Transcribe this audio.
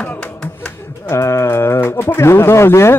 Nieudolnie.